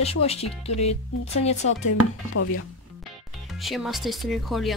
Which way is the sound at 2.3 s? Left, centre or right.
Left.